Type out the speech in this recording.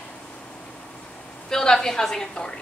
Philadelphia Housing Authority.